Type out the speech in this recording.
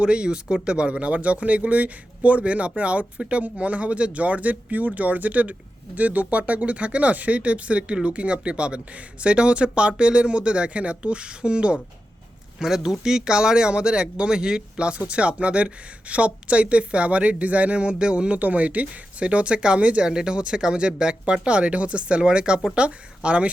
পরে ইউজ করতে পারবেন। আবার যখন এগুলোই পরবেন আপনার আউটফিটটা মনে হবে যে জর্জেট, পিওর জর্জেটের যে দোপাট্টাগুলি থাকে না, সেই টাইপসের একটি লুকিং আপনি পাবেন। সেটা হচ্ছে পার্পেলের মধ্যে দেখেন এত সুন্দর, মানে দুটি কালারে আমাদের একদমই হিট, প্লাস হচ্ছে আপনাদের সবচাইতে ফেভারিট ডিজাইনের মধ্যে অন্যতম এটি। সেটা হচ্ছে কামিজ অ্যান্ড এটা হচ্ছে কামিজের ব্যাক পার্টটা, আর এটা হচ্ছে সালোয়ারের কাপড়টা। আর আমি